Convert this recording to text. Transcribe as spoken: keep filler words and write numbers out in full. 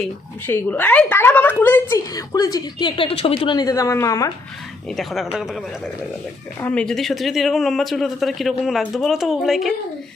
সেইগুলো। এই দাঁড়া বাবা, খুলে দিচ্ছি, খুলে দিচ্ছি। তুই একটু একটু ছবি তুলে নিতে দে আমার মা আমার। এই দেখো দেখো দেখো দেখো দেখো দেখো দেখো দেখো। আমি যদি সত্যি সত্যি এরকম লম্বা চুল হতো, তাহলে কীরকম লাগতো বলো তো বুবলাইকে?